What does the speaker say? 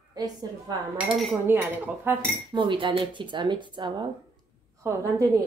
ეს 8, მაგრამ მგონი არ ეყოფა. მოვიტან ერთი წამით წავალ. ხო, რამდენი?